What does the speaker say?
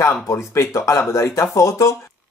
Campo rispetto alla modalità foto.